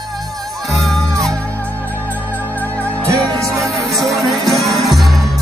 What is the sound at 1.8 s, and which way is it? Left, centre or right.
Music, right.